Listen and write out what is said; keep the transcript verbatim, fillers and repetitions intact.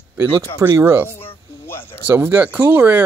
It looks pretty rough. So we've got cooler air.